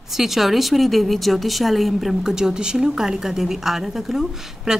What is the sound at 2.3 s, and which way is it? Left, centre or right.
A woman's voice, centre.